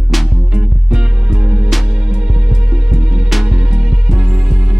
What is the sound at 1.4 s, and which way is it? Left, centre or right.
Music, right.